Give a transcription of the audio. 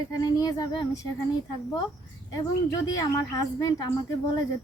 এখানে নিয়ে যাবে আমি সেখানেই থাকবো। এবং যদি আমার হাজব্যান্ড আমাকে বলে যে